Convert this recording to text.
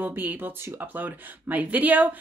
Will be able to upload my video.